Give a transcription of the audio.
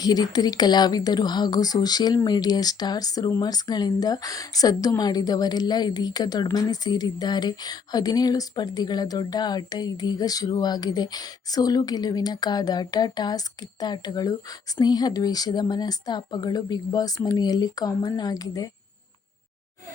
ಹಿರಿತೆರೆ ಕಲಾವಿದರು ಹಾಗೂ social media stars, ರೂಮರ್ಸ್ಗಳಿಂದ ಸದ್ದು ಮಾಡಿದವರೆಲ್ಲ ಇದೀಗ ದೊಡ್ಮನೆ ಸೇರಿದ್ದಾರೆ. 17 ಸ್ಪರ್ಧಿಗಳ ದೊಡ್ಡ ಆಟ ಇದೀಗ ಶುರುವಾಗಿದೆ. ಸೋಲು ಗೆಲುವಿನ ಕಾದಾಟ, ಟಾಸ್ಕ್ ಕಿತ್ತಾಟಗಳು, ಸ್ನೇಹ ದ್ವೇಷದ ಮನಸ್ತಾಪಗಳು ಬಿಗ್ ಬಾಸ್ ಮನೆಯಲ್ಲಿ ಕಾಮನ್ ಆಗಿದೆ.